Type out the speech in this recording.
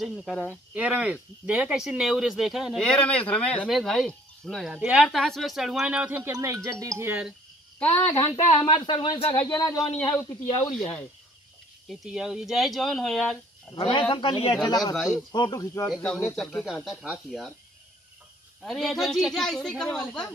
करा। ए रमेश। देखा कैसे नेउरेस देखा है ना। ए रमेश, रमेश। रमेश भाई, सुना यार। यार, तहां से सढ़ुआइन आवत है, हम कितना इज्जत दी थी यार। का घंटा हमार सढ़ुआइन सा घइया ना जौन है, वो पितियाउर है। पितियाउर जाए जौन हो यार। रमेश, हमका लिया चला रमेश भाई, फोटो खिंचवा। एक कौने चक्की का आटा खात यार। अरे यार, देखा जीजा, ऐसे कहा होगा।